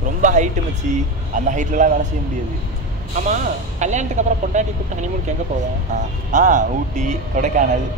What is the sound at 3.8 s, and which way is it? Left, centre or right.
Speech, right.